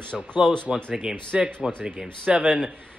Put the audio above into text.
So close, once in a game 6, once in a game 7.